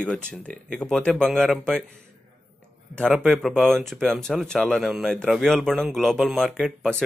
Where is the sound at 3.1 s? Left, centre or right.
Centre.